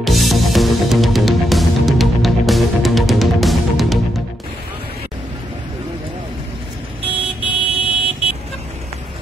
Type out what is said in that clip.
(no speech)